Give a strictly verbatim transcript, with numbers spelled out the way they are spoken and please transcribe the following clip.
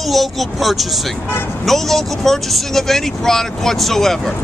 Local purchasing. No local purchasing of any product whatsoever.